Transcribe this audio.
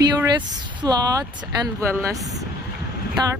Purest flat and wellness. তার।